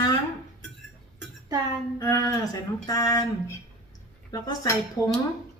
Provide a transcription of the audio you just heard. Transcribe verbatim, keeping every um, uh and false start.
ำ ตาล อ่าใส่น้ำตาล แล้วก็ใส่ผง